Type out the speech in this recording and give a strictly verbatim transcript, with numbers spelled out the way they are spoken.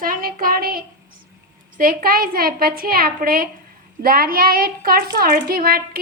લસણની કળી શેકાઈ જાય પછી આપણે દાળિયા એડ કરશું અડધી વાટકી.